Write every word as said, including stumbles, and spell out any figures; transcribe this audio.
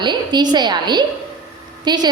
తీసేయాలి. తీసే.